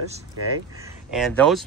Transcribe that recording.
Okay, and those